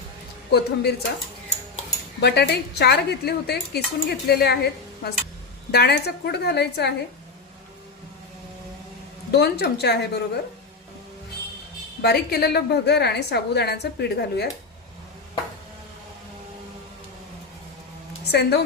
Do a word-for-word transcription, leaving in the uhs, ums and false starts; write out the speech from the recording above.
कोथिंबीरचा. बटाटे चार घेतले होते, किसून घेतलेले आहेत. मस्त दाण्याचं कूट घालायचं आहे, दोन चमचे आहे बरोबर. बारीक केलेलं भगर आणि साबुदाण्याचं पीठ घालूयात. सेंधव.